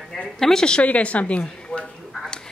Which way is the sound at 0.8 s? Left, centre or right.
Left.